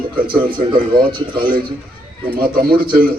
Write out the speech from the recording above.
Cultural centre కావచ్చు, college. మా తమ్ముడు చెల్లె.